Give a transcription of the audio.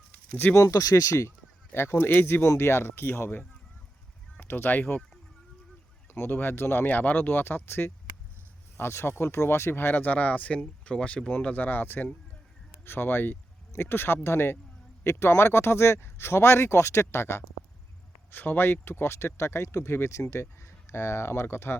জীবন তো শেষই, এখন এই জীবন দিয়ে আর কি হবে। তো যাই হোক, মধু ভাইয়ের জন্য আমি আবারও দোয়া চাচ্ছি। আর সকল প্রবাসী ভাইরা যারা আছেন, প্রবাসী বোনরা যারা আছেন, সবাই একটু সাবধানে, একটু আমার কথা যে সবারই কষ্টের টাকা, সবাই একটু কষ্টের টাকা একটু ভেবে চিনতে আমার কথা।